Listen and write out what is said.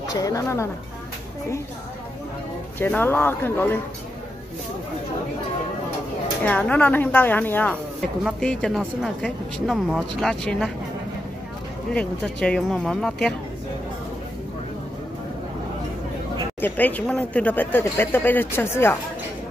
Chế nó nè, chế nó lo cần gọi lên. À, nó hình tao vậy nè, cũng nó tí cho nó xin là cái cũng chỉ nó mò chỉ là chỉ nè, cái này cũng cho chế dùng mà nó tiếc. Chỉ bé chúng mình từ đó bé tôi chỉ bé tôi bé chơi xíu.